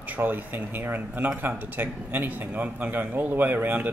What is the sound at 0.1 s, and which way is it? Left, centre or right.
A man's voice, right.